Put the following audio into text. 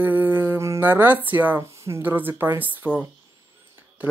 Narracja, drodzy Państwo.